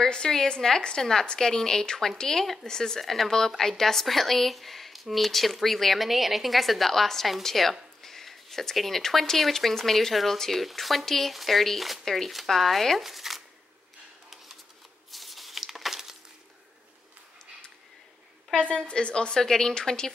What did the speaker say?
Anniversary is next, and that's getting a 20. This is an envelope I desperately need to relaminate, and I think I said that last time too. So it's getting a 20, which brings my new total to 20, 30, 35. Presents is also getting 20